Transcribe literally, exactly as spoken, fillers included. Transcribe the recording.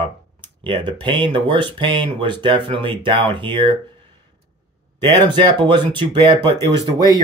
Yeah, the pain, the worst pain was definitely down here. The Adam's apple wasn't too bad, but it was the way your